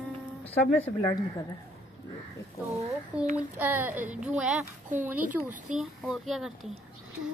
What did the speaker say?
सब में से ब्लड निकल रहा है। तो खून जो है खून ही चूसती हैं और क्या करती हैं।